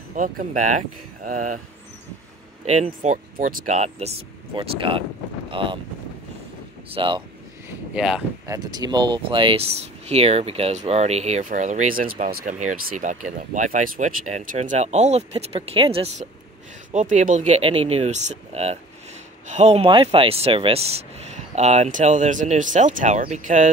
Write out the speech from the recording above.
Welcome back. In Fort Scott, this Fort Scott. So, yeah, at the T-Mobile place here, because we're already here for other reasons, but I was come here to see about getting a Wi-Fi switch, and turns out all of Pittsburg, Kansas won't be able to get any new home Wi-Fi service until there's a new cell tower, because